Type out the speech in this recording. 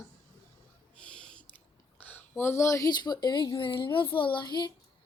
Vallahi hiç bu eve güvenilmez vallahi.